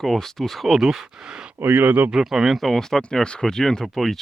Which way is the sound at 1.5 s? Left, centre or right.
Right.